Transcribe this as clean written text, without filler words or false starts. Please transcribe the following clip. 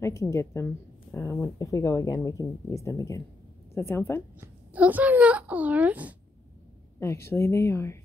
I can get them. If we go again, we can use them again. Does that sound fun? Those are not ours. Actually, they are.